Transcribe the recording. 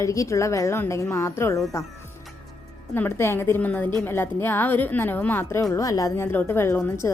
കഴുകിയിട്ടുള്ള വെള്ളം ഉണ്ടെങ്കിൽ മാത്രമേ ഉള്ളൂ കേട്ടോ. നമ്മുടെ തേങ്ങ തിരുമുന്നതിന്റെയും എല്ലാത്തിന്റെയും ആ ഒരു നനവ് മാത്രമേ ഉള്ളൂ. അല്ലാതെ ഞാൻ അതിലോട്ട് വെള്ളമൊന്നും.